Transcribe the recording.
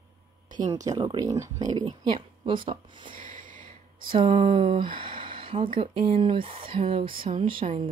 Pink, yellow, green, maybe. Yeah, we'll stop. So I'll go in with Hello Sunshine.